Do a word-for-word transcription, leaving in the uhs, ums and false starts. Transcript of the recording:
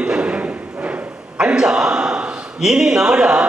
ಅಂಚ ಇನಿ ನಮಡ.